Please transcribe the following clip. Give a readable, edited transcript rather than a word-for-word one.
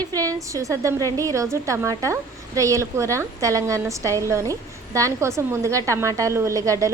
Friends, చూసేద్దాం రండి. ఈరోజు టమాటా రొయ్యల కూర తెలంగాణ స్టైల్లోని. దానికోసం ముందుగా టమాటాలు, ఉల్లిగడ్డలు.